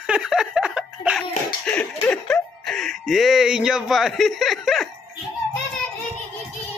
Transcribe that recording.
ஏ இங்க பாரு.